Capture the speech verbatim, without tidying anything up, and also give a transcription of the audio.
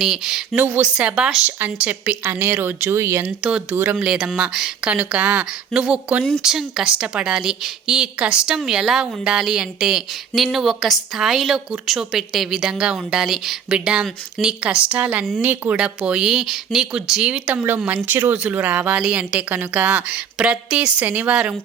నువ్వు శబాష్ అని చెప్పి అనే రోజు ఎంతో దూరం లేదమ్మా. కనుక నువ్వు కొంచెం కష్టపడాలి. ఈ కష్టం ఎలా ఉండాలి అంటే నిన్ను ఒక స్థాయిలో కూర్చోపెట్టే విధంగా ఉండాలి. బిడ్డ, నీ కష్టాలన్నీ కూడా పోయి నీకు జీవితంలో మంచి రోజులు రావాలి అంటే కనుక ప్రతి శనివారం.